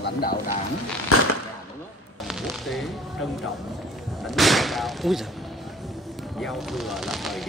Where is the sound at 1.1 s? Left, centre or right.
Left.